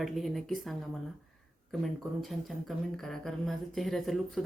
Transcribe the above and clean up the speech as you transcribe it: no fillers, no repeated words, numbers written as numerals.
वाटली हे नक्कीच सांगा मला कमेंट करून. छान छान कमेंट करा, कारण माझं चेहऱ्याचा लुकसुद्धा.